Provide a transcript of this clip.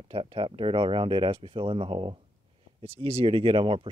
Tap, tap dirt all around it as we fill in the hole. It's easier to get a more